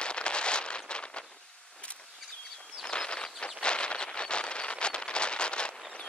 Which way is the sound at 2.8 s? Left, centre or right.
Left.